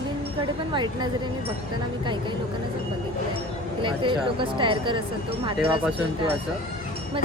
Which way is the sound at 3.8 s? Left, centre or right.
Centre.